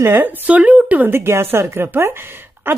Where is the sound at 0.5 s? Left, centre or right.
Centre.